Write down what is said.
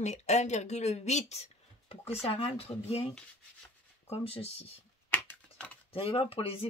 Mais 1,8 pour que ça rentre bien comme ceci. Vous allez voir, pour les